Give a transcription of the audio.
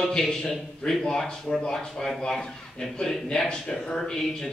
Location, 3 blocks, 4 blocks, 5 blocks, and put it next to her agency.